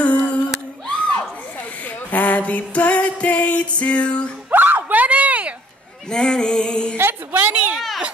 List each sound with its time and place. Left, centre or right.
0.0 s a sound: left
2.0 s music: left
4.5 s a sound: right
6.0 s music: centre
7.0 s a woman's voice: right
7.5 s speech: right